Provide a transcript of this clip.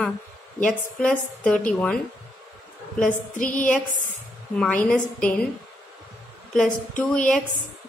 X plus 31 plus 3x minus 10 plus 2x.